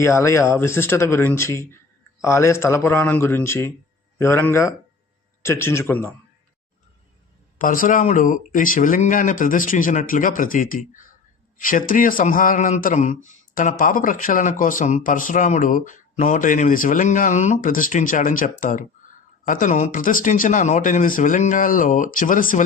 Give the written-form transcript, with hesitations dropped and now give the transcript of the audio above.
ఈ ఆలయ విశిష్టత గురించి, ఆలయ స్థల పురాణం గురించి వివరంగా చర్చించుకుందాం. పరశురాముడు ఈ శివలింగాన్ని ప్రతిష్ఠించినట్లుగా ప్రతీతి. క్షత్రియ సంహారానంతరం తన పాప ప్రక్షాళన కోసం పరశురాముడు 108 శివలింగాలను ప్రతిష్ఠించాడని చెప్తారు. అతను ప్రతిష్ఠించిన 108 శివలింగాల్లో చివరి.